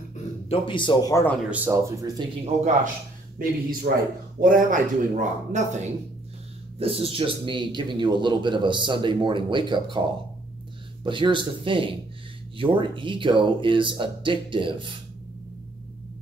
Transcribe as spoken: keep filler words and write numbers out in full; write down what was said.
Don't be so hard on yourself if you're thinking, oh gosh, maybe he's right. What am I doing wrong? Nothing. This is just me giving you a little bit of a Sunday morning wake-up call. But here's the thing. Your ego is addictive.